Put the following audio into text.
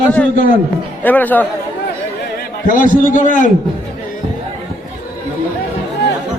শুরু করেন। এবারে সর। খেলা শুরু করেন।